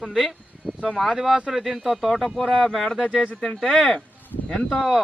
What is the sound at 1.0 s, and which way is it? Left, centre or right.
Speech, centre.